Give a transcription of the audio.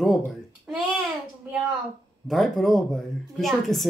Probaj. Ne, ja. Daj probaj. Viš kak je.